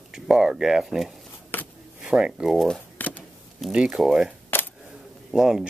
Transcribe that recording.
Jabbar Gaffney, Frank Gore, Decoy, Long